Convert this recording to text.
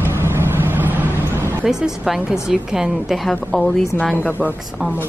This place is fun because they have all these manga books on the